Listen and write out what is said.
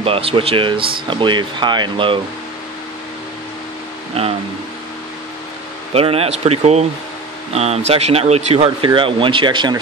Bus, which is, I believe, high and low. But other than that, it's pretty cool. It's actually not really too hard to figure out once you actually understand.